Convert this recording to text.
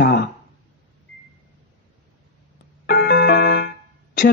چرا.